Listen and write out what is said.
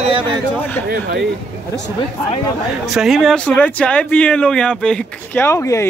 अरे भाई, अरे सुबह सही में यार, सुबह चाय पिए लोग यहाँ पे, क्या हो गया?